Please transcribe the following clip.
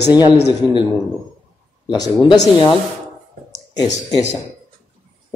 Señales del fin del mundo. La segunda señal es esa.